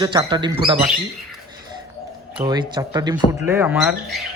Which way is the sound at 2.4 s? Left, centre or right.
Centre.